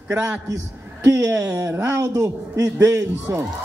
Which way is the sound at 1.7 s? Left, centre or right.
Right.